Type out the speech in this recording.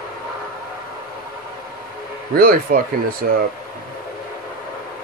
Really fucking this up.